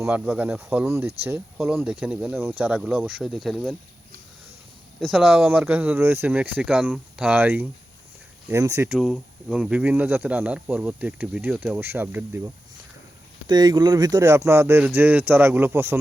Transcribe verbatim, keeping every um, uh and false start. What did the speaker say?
মাঠ বাগানে ফলন দিচ্ছে, ফলন দেখে নেবেন এবং চারাগুলো অবশ্যই দেখে নেবেন। এছাড়াও আমার কাছে রয়েছে মেক্সিকান, থাই, এমসি টু এবং বিভিন্ন জাতের আনার। পরবর্তী একটি ভিডিওতে অবশ্যই আপডেট দিব। তো এইগুলোর ভিতরে আপনাদের যে চারাগুলো পছন্দ।